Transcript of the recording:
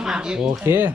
โอเค